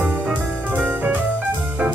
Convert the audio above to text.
(no speech)